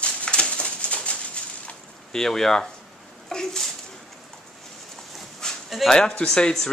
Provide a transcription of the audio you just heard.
Here we are. I have to say it's